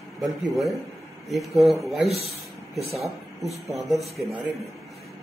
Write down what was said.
बल्कि वह एक वॉइस के साथ उस परादर्श के बारे में।